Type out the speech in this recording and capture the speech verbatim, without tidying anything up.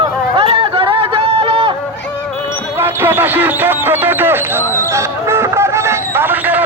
ঘরে ঘরে চলো। রাজ্যবাসীর পক্ষ থেকে।